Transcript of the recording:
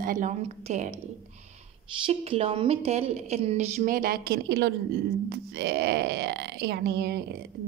A long tail. شكله مثل النجمة لكن له يعني.